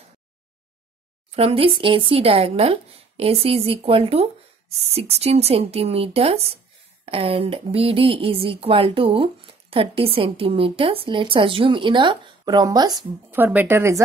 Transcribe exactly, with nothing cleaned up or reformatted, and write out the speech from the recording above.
From this A C diagonal, A C is equal to sixteen centimeters and B D is equal to thirty centimeters. Let's assume in a rhombus for better result.